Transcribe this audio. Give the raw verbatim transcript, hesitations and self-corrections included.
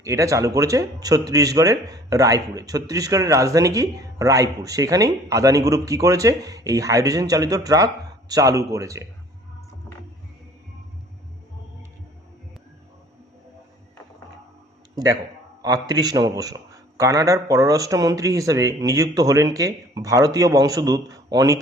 এটা চালু করেছে ছত্তিশগড়ের রায়পুরে। ছত্তিশগড়ের রাজধানী কি? রায়পুর। সেখানেই আদানি গ্রুপ কি করেছে? এই হাইড্রোজেন চালিত ট্রাক চালু করেছে। দেখো, আটত্রিশ নম্বর প্রশ্ন, কানাডার পররাষ্ট্রমন্ত্রী হিসেবে নিযুক্ত হলেন কে? ভারতীয় বংশোদ্ভূত অনিতা।